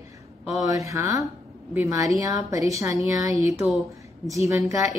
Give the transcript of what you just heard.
और हाँ, बीमारियां, परेशानियां ये तो जीवन का।